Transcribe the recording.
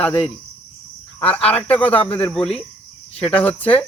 তাদেরই। আর আরেকটা কথা আপনাদের বলি, সেটা হচ্ছে।